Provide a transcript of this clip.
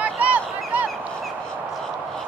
Mark up, mark up.